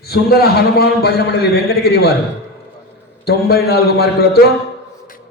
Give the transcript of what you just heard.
సుందర హనుమాన్ భజన మండలి వెంకటగిరి వారు 94 మార్కులతో.